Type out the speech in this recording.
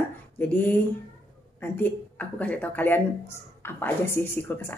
Jadi nanti aku kasih tahu kalian apa aja sih si kulkas.